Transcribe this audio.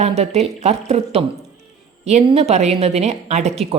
വേദാന്തത്തിൽ കർത്തൃത്വം എന്ന് പറയുന്നതിനെ അടക്കിക്കൊണ്ട്.